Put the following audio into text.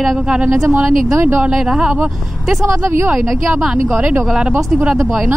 कारणले चाहिँ मलाई नि एकदमै डर लागिरह। अब त्यसको मतलब यो होइन कि अब हामी घरै ढोका लाएर बस्ने कुरा त भएन।